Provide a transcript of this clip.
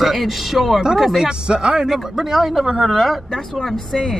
To ensure. That don't make sense. I ain't never, Brittany, I ain't never heard of that. That's what I'm saying.